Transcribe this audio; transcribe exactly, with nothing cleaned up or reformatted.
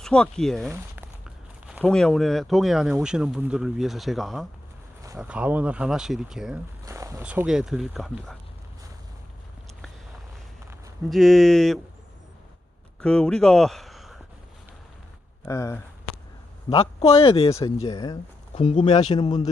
수확기에 동해안에, 동해안에 오시는 분들을 위해서 제가 가원을 하나씩 이렇게 소개해 드릴까 합니다. 이제 그 우리가 에, 낙과에 대해서 이제 궁금해 하시는 분들.